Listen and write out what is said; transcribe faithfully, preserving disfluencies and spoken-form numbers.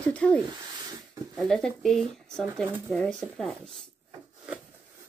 To tell you. And let it be something very surprise.